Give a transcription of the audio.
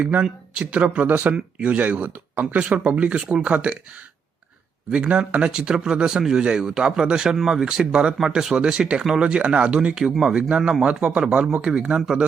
વિજ્ઞાન ચિત્ર પ્રદર્શન યોજાયું હતું. અંકલેશ્વર પબ્લિક સ્કૂલ ખાતે વિજ્ઞાન અને ચિત્ર પ્રદર્શન યોજાયું હતું. આ પ્રદર્શનમાં વિકસિત ભારત માટે સ્વદેશી ટેકનોલોજી અને આધુનિક યુગમાં વિજ્ઞાનના મહત્વ પર ભાર મૂકી વિજ્ઞાન પ્રદર્શન.